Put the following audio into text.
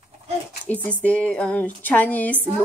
It is the Chinese.